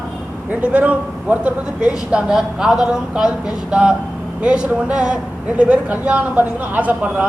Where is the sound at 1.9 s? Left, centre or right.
Centre.